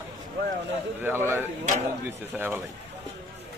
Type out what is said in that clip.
যে আল্লাহ মুখ দিচ্ছে চাই ফেলাই।